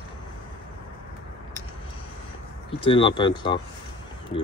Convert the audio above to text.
I tylna pętla już.